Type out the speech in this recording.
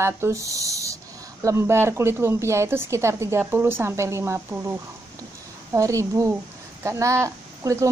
100 lembar kulit lumpia itu sekitar 30 sampai 50 ribu, karena kulit.